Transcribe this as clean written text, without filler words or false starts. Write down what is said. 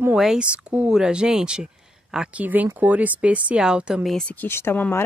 É escura, gente. Aqui vem cor especial também. Esse kit tá uma maravilha.